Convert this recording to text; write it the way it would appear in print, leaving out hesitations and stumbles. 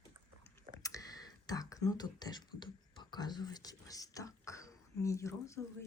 Так, ну тут теж буду показувати ось так. Мій розовий.